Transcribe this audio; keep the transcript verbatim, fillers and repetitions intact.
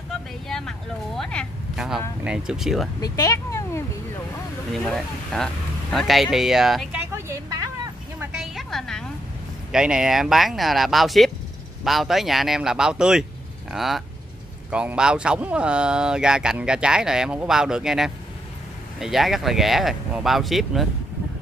Có bị mặt lũa nè. Không không, cái này chút xíu à. Bị tét như bị lũa. Nhưng mà đó. Đó, cây thì thì cây có gì em báo đó, nhưng mà cây rất là nặng. Cây này em bán là bao ship, bao tới nhà anh em là bao tươi. Đó. Còn bao sống uh, ra cành ra trái là em không có bao được nha anh em. Này giá rất là rẻ rồi, mà bao ship nữa.